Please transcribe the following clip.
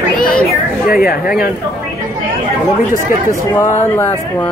Yeah, hang on. Let me just get this one last one.